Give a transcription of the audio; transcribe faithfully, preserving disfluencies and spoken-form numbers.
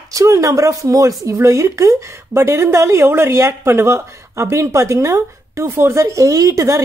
Actual number of moles இவ்வளோ இருக்கு, but இருந்தாலும் எவ்வளோ ரியாக்ட் பண்ணுவா அப்படின்னு பார்த்தீங்கன்னா two four sir eight தான்.